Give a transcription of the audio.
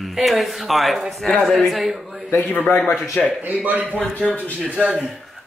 Anyways. All right. Good night, baby. Thank you for bragging about your check. Anybody point the camera to, she attacking.